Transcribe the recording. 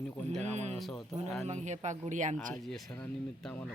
कोणत्या कामात असं होतं. म्हणून मग हे पा गुढी आमची. आज या सणानिमित्त आम्हाला.